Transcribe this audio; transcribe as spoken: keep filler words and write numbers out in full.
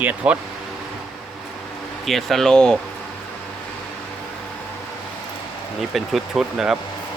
กียร์ทด เกียร์ slow นี่เป็นชุดๆนะครับ